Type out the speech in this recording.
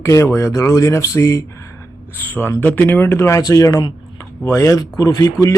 വയദ്ഉ ലിനഫ്സിഹി, സ്വന്തത്തിന് വേണ്ടി ദുആ ചെയ്യണം. വയദ്കുറു ഫീ കുല്ലി.